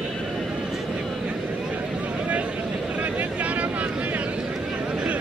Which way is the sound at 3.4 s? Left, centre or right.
Right.